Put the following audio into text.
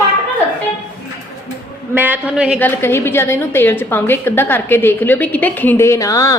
میں تہانوں ایہہ گل کہی وی جد ایہنوں تیل چ پاؤں گے، اک ادھا کر کے دیکھ لیو وی کتے کھنڈے نہ۔